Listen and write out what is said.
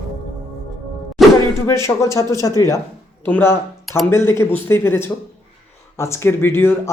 ইউটিউবের সকল ছাত্রছাত্রীরা, তোমরা থাম্বনেল দেখে বুঝতেই পেরেছো আজকের ভিডিওর।